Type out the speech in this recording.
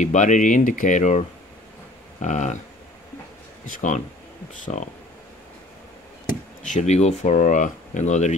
Battery indicator is gone, so should be good for another.